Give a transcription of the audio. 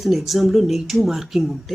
ఎగ్జామ్లో negative marking ఉంటే.